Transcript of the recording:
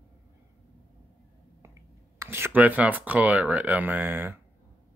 Scratching off card right there, man.